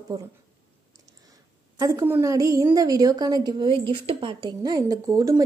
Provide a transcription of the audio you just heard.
போகிறோம். அதுக்கு முன்னாடி இந்த வீடியோக்கான கிவ்அவே கிஃப்ட் பார்த்தீங்கன்னா இந்த கோதுமை.